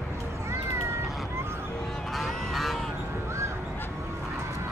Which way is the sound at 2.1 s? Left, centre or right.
Centre.